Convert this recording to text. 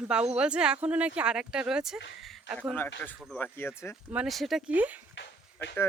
বাবু বলছে এখনো নাকি আর একটা রয়েছে, এখন একটা শুট বাকি আছে। মানে সেটা কি? একটা।